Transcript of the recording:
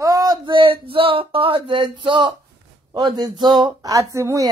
Ó ti tó, ó ti tó, ó ti tó, àti mú yẹn.